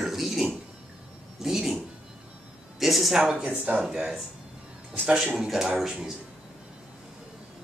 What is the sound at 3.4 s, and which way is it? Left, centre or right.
Speech, right.